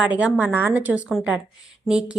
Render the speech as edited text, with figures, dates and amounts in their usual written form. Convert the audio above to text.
వాడిగా మా నాన్న చూసుకుంటాడు. నీకు.